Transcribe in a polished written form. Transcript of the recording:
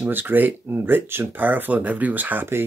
Was great and rich and powerful and everybody was happy.